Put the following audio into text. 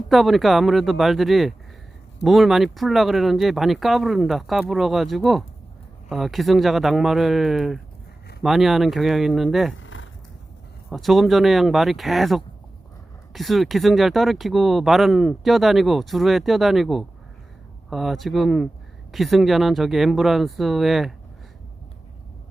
춥다 보니까 아무래도 말들이 몸을 많이 풀라 그러는지 많이 까부릅니다. 까불어 가지고 기승자가 낙마를 많이 하는 경향이 있는데, 조금 전에 양 말이 계속 기승자를 떨으키고 말은 뛰어다니고 주로에 뛰어다니고, 지금 기승자는 저기 앰뷸런스에.